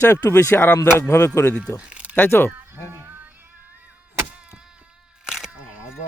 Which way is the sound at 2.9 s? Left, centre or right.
Right.